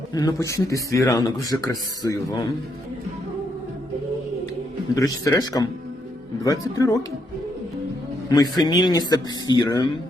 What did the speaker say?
Ну, почни ти свій ранок вже красиво. До речі, сережкам 23 роки. Мої фамільні сапфіри.